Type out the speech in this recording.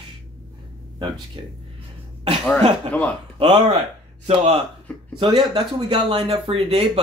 No, I'm just kidding. All right, come on. All right. So yeah, that's what we got lined up for you today.